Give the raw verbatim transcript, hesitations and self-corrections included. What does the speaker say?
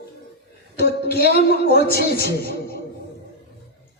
તો કેમ ઓછી છે?